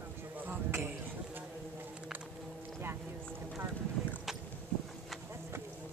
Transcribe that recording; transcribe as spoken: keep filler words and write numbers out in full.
Okay. Yeah, his apartment.